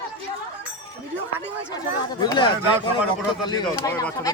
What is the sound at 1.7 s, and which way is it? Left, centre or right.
Speech, centre.